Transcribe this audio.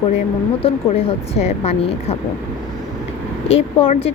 করে মন মতন করে হচ্ছে বানিয়ে খাবো। এরপর যে।